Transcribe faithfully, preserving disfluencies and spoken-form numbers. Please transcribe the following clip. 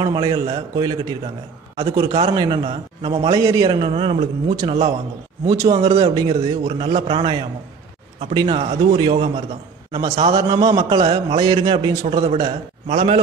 மலைகளில் கோயிலை கட்டியிருக்காங்க. அதுக்கு ஒரு காரணம் என்னென்னா, நம்ம மலை ஏறி இறங்கினோம்னா நம்மளுக்கு மூச்சு நல்லா வாங்கும். மூச்சு வாங்குறது அப்படிங்கிறது ஒரு நல்ல பிராணாயாமம். அப்படின்னா அதுவும் ஒரு யோகா மாதிரி தான். நம்ம சாதாரணமாக மக்களை மலை ஏறுங்க அப்படின்னு சொல்கிறத விட மலை மேலே.